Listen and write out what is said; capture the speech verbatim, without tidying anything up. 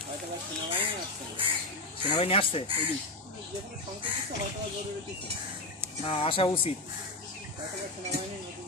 সেনাবাহিনী আসছে, না আসা উচিত।